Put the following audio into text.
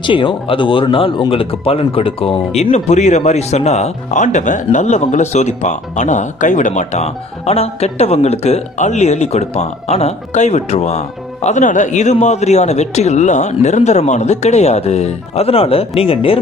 நிச்சயம் அது ஒரு நாள் உங்களுக்கு பலன் கொடுக்கும். இன்னும் புரியுற மாதிரி சொன்னா, ஆண்டவன் நல்லவங்களை சோதிப்பான், ஆனா கைவிட மாட்டான். ஆனா கெட்டவங்களுக்கு அள்ளி அள்ளி கொடுப்பான், ஆனா கைவிட்டுருவான். அதனால இது மாதிரியான வெற்றிகள் எல்லாம் நிரந்தரமானது கிடையாது. அதனால நீங்க